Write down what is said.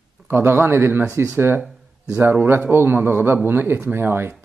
Qadağan edilməsi isə zərurət olmadıqda bunu etməyə aiddir.